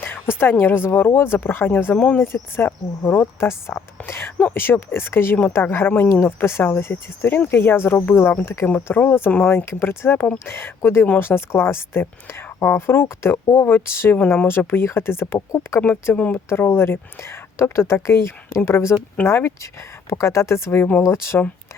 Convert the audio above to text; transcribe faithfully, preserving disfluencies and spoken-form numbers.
Останній розворот за проханням замовниці — це огород та сад. Ну, щоб, скажімо так, гармонійно вписалися ці сторінки, я зробила такий моторолер з маленьким прицепом, куди можна скласти фрукти, овочі, вона може поїхати за покупками в цьому моторолері. Тобто такий імпровізований, навіть покатати свою молодшу.